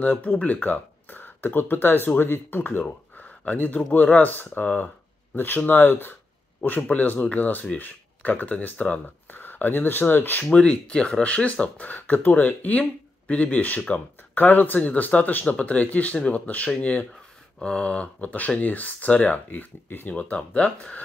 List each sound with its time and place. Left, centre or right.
0.0 s speech: left
9.3 s speech: left
10.4 s speech: centre; by 20.2 s left
20.2 s speech: left